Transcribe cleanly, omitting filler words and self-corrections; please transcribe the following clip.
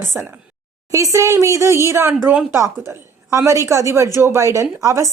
விமர்சனம். இஸ்ரேல் மீது Iran drone தாக்குதல். அமெரிக்க அதிபர் ஜோ பைடன்.